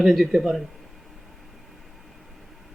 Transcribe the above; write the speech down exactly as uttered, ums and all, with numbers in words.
যেতে পারেন।